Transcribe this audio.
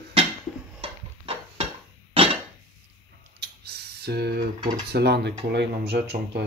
Z porcelany kolejną rzeczą to